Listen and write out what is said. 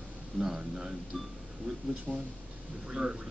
No, which one? The first.